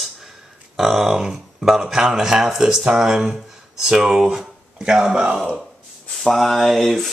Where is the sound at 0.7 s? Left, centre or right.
Centre.